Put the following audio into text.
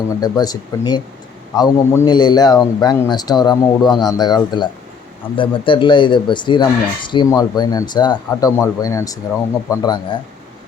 Deposit பண்ணி அவங்க முன்னிலையில் அவங்க பேங்க் நஷ்டம் வராமல் விடுவாங்க அந்த காலத்தில். அந்த மெத்தடில் இதை இப்போ ஸ்ரீமால் ஃபைனான்ஸாக ஆட்டோ மால் ஃபைனான்ஸுங்கிறவங்க பண்ணுறாங்க.